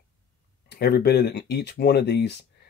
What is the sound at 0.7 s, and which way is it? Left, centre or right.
Speech, left.